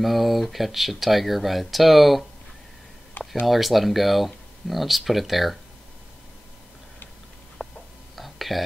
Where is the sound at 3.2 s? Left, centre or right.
Left.